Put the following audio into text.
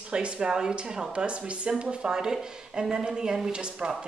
Place value to help us. We simplified it, and then in the end we just brought